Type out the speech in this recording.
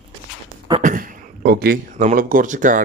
Okay, നമ്മൾ കുറച്ച്.